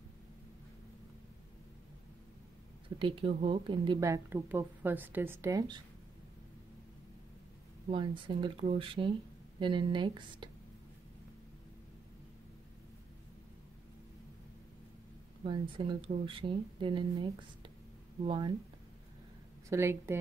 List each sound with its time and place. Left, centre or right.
3.0 s speech: right
7.9 s speech: right
15.4 s speech: centre
19.7 s speech: centre